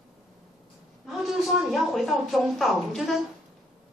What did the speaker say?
然后就是说你要回到中道，我觉得。